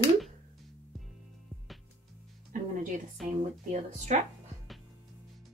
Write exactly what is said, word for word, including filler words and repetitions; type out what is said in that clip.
I'm going to do the same with the other strap.